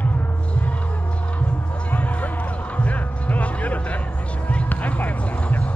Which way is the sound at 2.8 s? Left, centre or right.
Left.